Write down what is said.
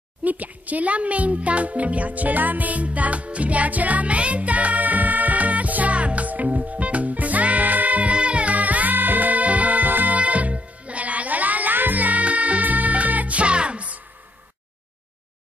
Mi piace la menta. Mi piace la menta. Ci piace la menta. Charms. La la la la la. La la la la la la. Charms.